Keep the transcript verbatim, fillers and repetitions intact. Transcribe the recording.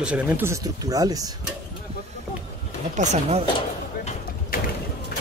Los elementos estructurales. No pasa nada.